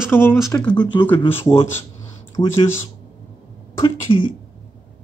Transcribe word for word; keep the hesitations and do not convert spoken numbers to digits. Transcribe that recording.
First of all, let's take a good look at this watch, which is pretty.